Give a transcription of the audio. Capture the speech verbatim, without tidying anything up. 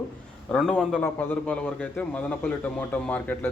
రెండు వందల పది రూపాయల వరకు అయితే మదనపల్లి టమోటా మార్కెట్లో.